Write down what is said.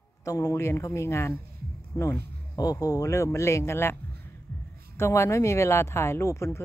ตรงโรงเรียนเขามีงาน นู่น โอ้โห เริ่มบรรเลงกันแล้ว กลางวันไม่มีเวลาถ่ายรูปเพื่อนๆ